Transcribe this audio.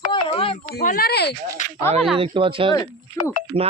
আর এই যে দেখতে পাচ্ছেন।